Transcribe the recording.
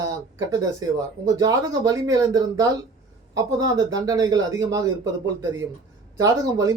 கெட்ட தசை செய்வார். உங்கள் ஜாதகம் வலிமை இழந்திருந்தால் அப்போ தான் அந்த தண்டனைகள் அதிகமாக இருப்பது போல் தெரியும். ஜாதகம் வலிமை.